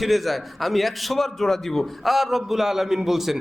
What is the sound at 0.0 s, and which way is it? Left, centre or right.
A man's voice, centre.